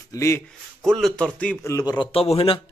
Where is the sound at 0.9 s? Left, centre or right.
Centre.